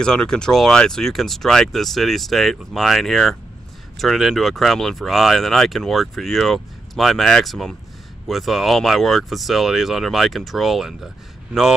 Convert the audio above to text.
Under control, right? So you can strike this city-state with mine here, turn it into a Kremlin for I, and then I can work for you. It's my maximum with all my work facilities under my control, and no